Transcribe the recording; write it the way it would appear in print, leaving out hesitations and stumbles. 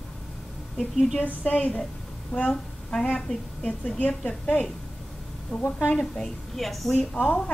If you just say that, well, I have to, it's a gift of faith. But what kind of faith? Yes. We all